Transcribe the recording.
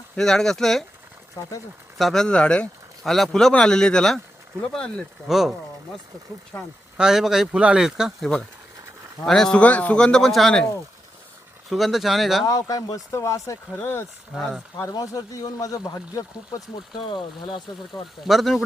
हे झाड कसलं आहे? चाफ्याचं. चाफ्याचं झाड आहे. आला फुलं पण आलेली आहे त्याला. फुलं पण आलेली आहेत का? हो. मस्त, खूप छान. हा, हे बघा, हे फुलं आले आहेत का? हे बघा, आणि सुगंध पण छान आहे. सुगंध छान आहे का? वाव, काय मस्त वास आहे खरंच. आज फार्म हाऊस वरती येऊन माझं भाग्य खूपच मोठं झालं असल्यासारखं वाटतं. बरं, तुम्ही.